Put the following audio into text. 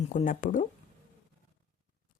అనుకున్నప్పుడు.